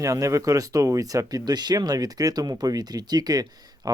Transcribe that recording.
Не використовується під дощем на відкритому повітрі, тільки.